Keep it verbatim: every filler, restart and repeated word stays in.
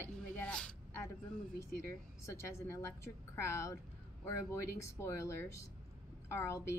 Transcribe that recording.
You may get out of the movie theater, such as an electric crowd or avoiding spoilers, are all being.